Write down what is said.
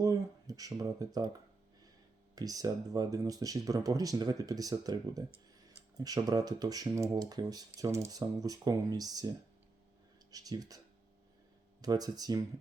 Якщо брати так, 52, 96, беремо погрішні, давайте 53 буде. Якщо брати товщину голки ось в цьому самому вузькому місці, штифт 27.